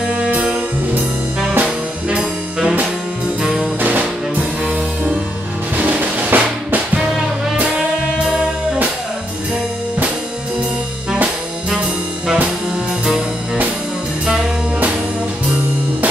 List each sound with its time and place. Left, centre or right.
0.1 s music: right
1.6 s brass instrument: right
3.8 s music: right
5.8 s drum: right